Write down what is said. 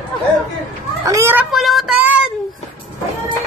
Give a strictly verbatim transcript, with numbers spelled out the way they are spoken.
Ang hirap pulutin!